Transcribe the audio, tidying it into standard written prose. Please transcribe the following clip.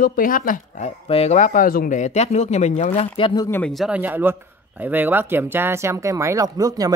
Nước pH này. Đấy, về các bác dùng để test nước nhà mình nhá, test nước nhà mình rất là nhạy luôn. Đấy, về các bác kiểm tra xem cái máy lọc nước nhà mình.